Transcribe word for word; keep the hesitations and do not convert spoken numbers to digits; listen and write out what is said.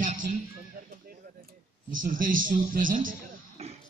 Captain, Mister Desu present.